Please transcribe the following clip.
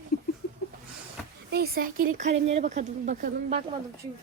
Neyse, gelin kalemlere bakalım. Bakalım. Bakmadım çünkü.